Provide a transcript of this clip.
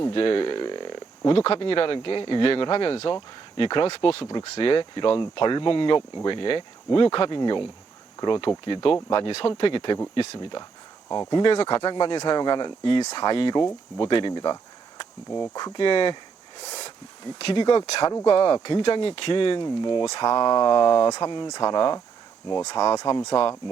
이제 wood carving이라는 게 유행을 하면서 이 그랑스포스 브룩스의 이런 벌목용 외에 wood carving용 그런 도끼도 많이 선택이 되고 있습니다. 국내에서 가장 많이 사용하는 이 415 모델입니다. 뭐 크게 길이가 자루가 굉장히 긴 뭐 434나 뭐 434,